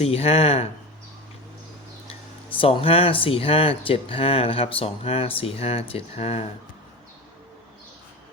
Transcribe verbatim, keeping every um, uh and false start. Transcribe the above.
สี่ห้า สองห้าสี่ห้าเจ็ดห้านะครับสองห้าสี่ห้าเจ็ดห้า